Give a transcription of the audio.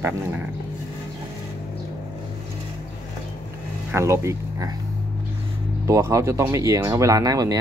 แป๊บหนึ่งนะฮะ หันหลบอีกอ่ะ ตัวเขาจะต้องไม่เอียงนะครับเวลานั่งแบบนี้